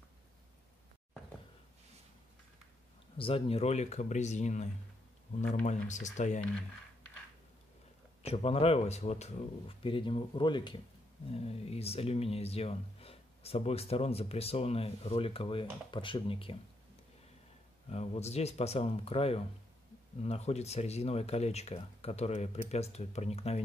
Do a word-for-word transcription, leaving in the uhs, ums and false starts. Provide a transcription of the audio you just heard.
Задний ролик обрезиненный, в нормальном состоянии. Что понравилось, вот в переднем ролике из алюминия сделан. С обоих сторон запрессованы роликовые подшипники. Вот здесь по самому краю находится резиновое колечко, которое препятствует проникновению.